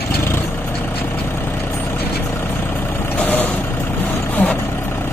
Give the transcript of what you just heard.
(no speech)